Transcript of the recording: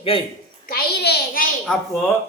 கை. கைரேகை. அப்போ.